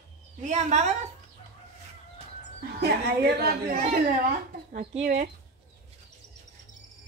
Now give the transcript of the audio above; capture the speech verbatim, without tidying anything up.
Liam, vámonos. Ahí es rápido se levanta. Aquí ve.